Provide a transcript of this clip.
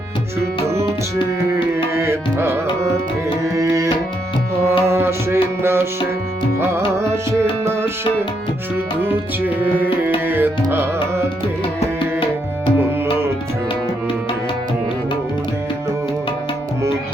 শুধু চেয়ে থাকে, আসে না সে, ভাসে না সে, শুধু চেয়ে থাকে। মন চুরি করিল।